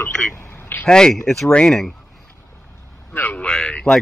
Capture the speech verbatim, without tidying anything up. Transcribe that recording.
Hey, it's raining. No way. Like.